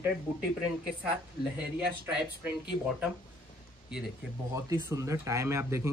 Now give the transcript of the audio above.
बूटी प्रिंट के साथ लहरिया स्ट्राइप्स प्रिंट की बॉटम। ये देखिए बहुत ही सुंदर टाई में आप देखेंगे।